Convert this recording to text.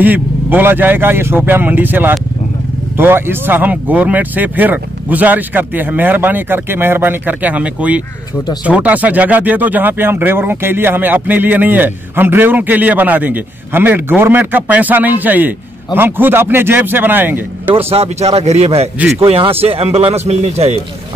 ही बोला जाएगा ये शोपियान मंडी से ला। तो इस हम गवर्नमेंट से फिर गुजारिश करते हैं, मेहरबानी करके हमें कोई छोटा सा जगह दे दो जहाँ पे हम ड्राइवरों के लिए, हमें अपने लिए नहीं है, हम ड्राइवरों के लिए बना देंगे। हमें गवर्नमेंट का पैसा नहीं चाहिए, हम खुद अपने जेब से बनाएंगे। ड्राइवर साहब बेचारा गरीब है, इसको यहाँ से एम्बुलेंस मिलनी चाहिए।